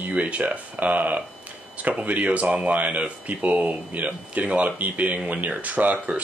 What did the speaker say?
UHF. There's a couple videos online of people, you know, getting a lot of beeping when near a truck or